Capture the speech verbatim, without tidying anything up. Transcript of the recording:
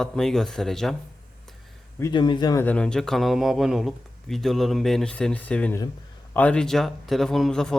Atmayı göstereceğim. Videomu izlemeden önce kanalıma abone olup videolarımı beğenirseniz sevinirim. Ayrıca telefonumuza.